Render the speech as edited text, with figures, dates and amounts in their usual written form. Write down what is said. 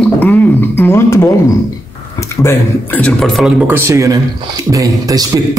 Muito bom. Bem, a gente não pode falar de boca cheia, né? Bem, tá espetacular.